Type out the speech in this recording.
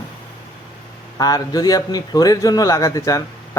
আর যদি আপনি ফ্লোরের জন্য লাগাতে চান,